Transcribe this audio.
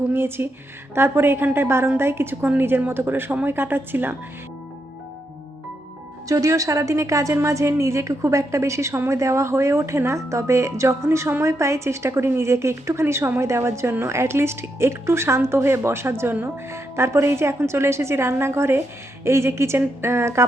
ঘুমিয়েছি। তারপরে এখানটায় বারান্দায় কিছুক্ষণ নিজের মতো করে সময় কাটাচ্ছিলাম। যদিও সারাদিনে কাজের মাঝে নিজেকে খুব একটা বেশি সময় দেওয়া হয়ে ওঠে না, তবে যখনই সময় পাই চেষ্টা করি নিজেকে একটুখানি সময় দেওয়ার জন্য, অ্যাটলিস্ট একটু শান্ত হয়ে বসার জন্য। তারপরে এই যে এখন চলে এসেছি রান্নাঘরে, এই যে কিচেন।